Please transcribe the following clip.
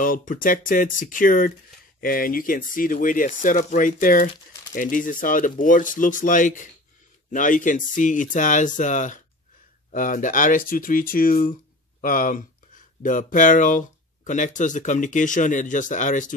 Well protected, secured, and you can see the way they are set up right there. And this is how the boards looks like. Now you can see it has the RS-232, the parallel connectors, the communication, and just the RS-2.